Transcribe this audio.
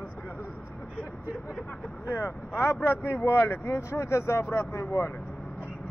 Не, а обратный валик? Ну что это за обратный валик?